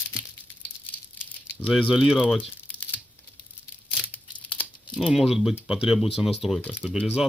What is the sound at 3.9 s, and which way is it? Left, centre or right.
Tearing, left.